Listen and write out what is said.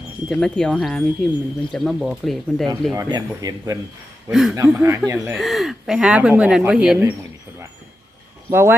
จะมาเที่ยวหาแม่พิมพ์ เพิ่นจะมาบอกเลข เพิ่นได้เลข แล้ว เฮียนบ่เห็นเพิ่น เพิ่นสินำมาหาเฮียนเลย ไปหาเพิ่นมื้อนั้นบ่เห็น เลยมื้อนี้เพิ่นว่า บอกว่า